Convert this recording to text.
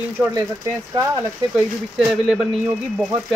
Screenshot ले सकते हैं इसका, अलग से कोई भी पिक्चर अवेलेबल नहीं होगी। बहुत।